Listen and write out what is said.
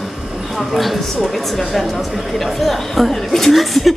Har vi inte sovit sådär väldigt mycket idag? Freja, här är mitt.